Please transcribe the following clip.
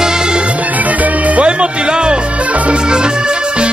Voy mutilado.